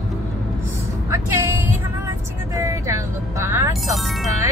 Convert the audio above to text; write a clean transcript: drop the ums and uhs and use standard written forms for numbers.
Oke, Hana Life 친구들, jangan lupa subscribe.